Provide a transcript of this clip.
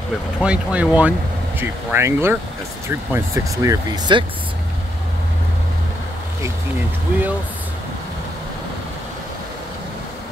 We have a 2021 Jeep Wrangler. That's a 3.6 liter V6, 18-inch wheels.